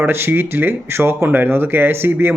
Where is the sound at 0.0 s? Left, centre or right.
Right.